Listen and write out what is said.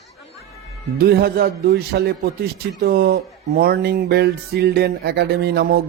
2002 সালে প্রতিষ্ঠিত morning bell children academy নামক।